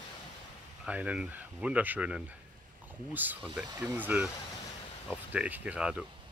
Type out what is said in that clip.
Einen wunderschönen Gruß von der Insel, auf der ich gerade